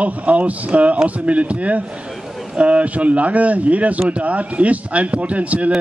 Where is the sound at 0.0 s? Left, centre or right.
Right.